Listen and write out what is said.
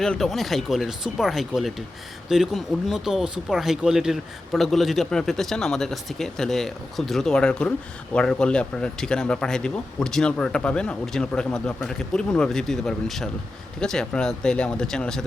অনেক হাই কোয়ালিটির, super high কোয়ালিটির। তো এরকম উন্নত সুপার হাই কোয়ালিটির প্রোডাক্টগুলো যদি আপনারা পেতে চান আমাদের কাছ থেকে, তাহলে খুব দ্রুত অর্ডার করুন। অর্ডার করলে আপনারা ঠিকানা আমরা পাঠিয়ে দিব, অরিজিনাল প্রোডাক্টটা পাবেন। অরিজিনাল প্রোডাক্টের মাধ্যমে আপনাকে পরিপূর্ণভাবে তৃপ্তি দিতে পারবেন ইনশাআল্লাহ। ঠিক আছে, আপনারা তাইলে আমাদের চ্যানেলের সাথে।